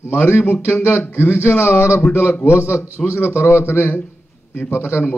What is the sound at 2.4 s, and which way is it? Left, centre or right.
Speech, left.